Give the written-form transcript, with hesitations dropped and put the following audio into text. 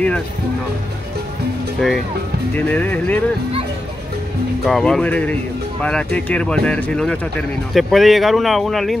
No. Sí. Que me dejes libre. Cabal. Y muere grillo. ¿Para qué quiere volver si lo nuestro terminó? Te puede llegar una linda.